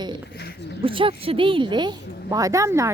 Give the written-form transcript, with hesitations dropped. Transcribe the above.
Bıçakçı değil de Bademler.